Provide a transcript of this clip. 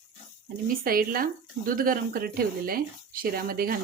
आणि मी साईडला दूध गरम करत ठेवलेलं आहे शिऱ्यामध्ये घालण्यासाठी.